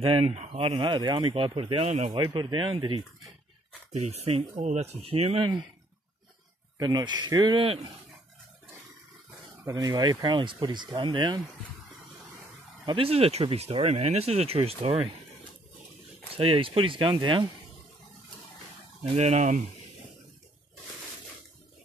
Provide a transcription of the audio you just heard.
Then, I don't know, the army guy put it down. I don't know why he put it down. Did he think, oh, that's a human? Better not shoot it. But anyway, apparently he's put his gun down. Oh, this is a trippy story, man. This is a true story. So yeah, he's put his gun down. And then,